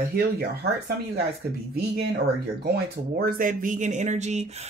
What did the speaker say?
Heal your heart. Some of you guys could be vegan, or you're going towards that vegan energy.